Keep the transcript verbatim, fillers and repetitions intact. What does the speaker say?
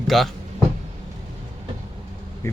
Ka.